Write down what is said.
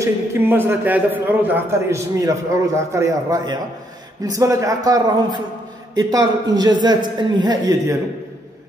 كما جرت العادة في العروض العقارية الجميلة، في العروض العقارية الرائعة. بالنسبة لهذا العقار راهم في إطار الإنجازات النهائية ديالو.